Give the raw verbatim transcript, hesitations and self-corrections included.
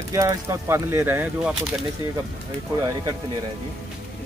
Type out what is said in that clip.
क्या इसका उत्पादन ले रहे हैं जो आप गन्ने से एक एकड़ से ले रहे हैं जी?